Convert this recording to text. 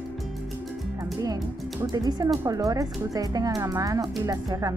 También utilicen los colores que ustedes tengan a mano y las herramientas.